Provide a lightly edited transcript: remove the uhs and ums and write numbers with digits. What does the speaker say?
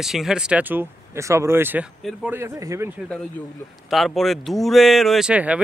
সিংহের স্ট্যাচু এসব রয়েছে। এরপরেই আছে হেভেন শেল্টার, ওই যে ওগুলো। তারপরে দূরে রয়েছে হেভেন।